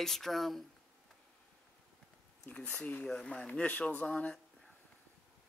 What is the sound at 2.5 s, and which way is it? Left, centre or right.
Speech, left.